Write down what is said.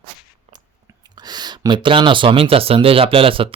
मित्रांनो, स्वामींचा संदेश आपल्याला.